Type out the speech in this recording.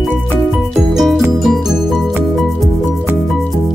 (no speech)